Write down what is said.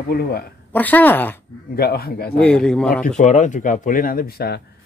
Pak. Ora salah. Enggak, Pak, enggak salah. Wih, 500. Mau diborong juga boleh, nanti bisa.